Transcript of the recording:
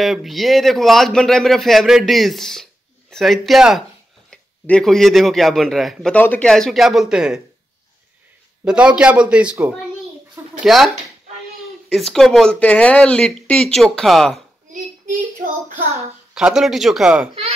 ये देखो आज बन रहा है मेरा फेवरेट डिश। साहित्या देखो, ये देखो क्या बन रहा है, बताओ तो क्या है इसको, क्या बोलते हैं, बताओ क्या बोलते हैं इसको? क्या इसको बोलते हैं? लिट्टी चोखा। लिट्टी चोखा खाते हो लिट्टी चोखा?